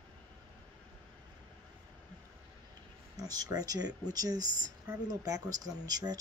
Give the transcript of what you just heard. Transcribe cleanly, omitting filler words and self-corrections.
I stretch it, which is probably a little backwards because I'm going to stretch.